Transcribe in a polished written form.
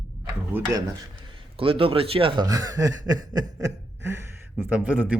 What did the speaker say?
Гуде наш. Коли добра черга, ну там видно.